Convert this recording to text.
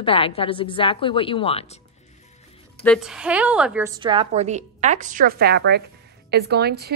Bag. That is exactly what you want. The tail of your strap, or the extra fabric, is going to